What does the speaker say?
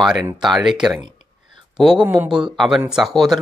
മാരൻ താഴേക്കിറങ്ങി. പോകും മുമ്പ് അവൻ സഹോദരൻ.